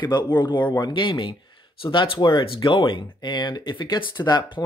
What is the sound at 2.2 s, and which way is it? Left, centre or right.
Speech, left.